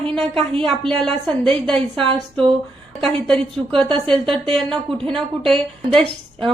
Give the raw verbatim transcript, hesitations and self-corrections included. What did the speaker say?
ना काही आपल्याला संदेश द्यायचा असतो. काहीतरी चुकत असेल तर ते यांना कुठे ना कुठे संदेश.